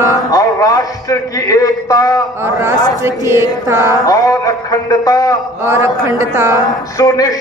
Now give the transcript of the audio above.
और राष्ट्र की एकता और राष्ट्र की एकता और अखंडता और अखंडता सुनिश्चित।